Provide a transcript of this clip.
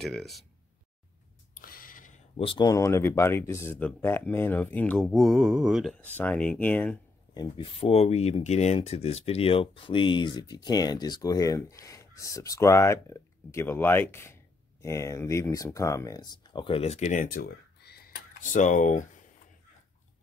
To this. What's going on, everybody? This is the Batman of Inglewood signing in. And before we even get into this video, please, if you can, just go ahead and subscribe, give a like, and leave me some comments. Okay, let's get into it. So,